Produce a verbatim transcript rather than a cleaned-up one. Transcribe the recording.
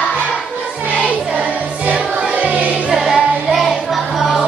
Gesmeten, simpel de liefde, leef.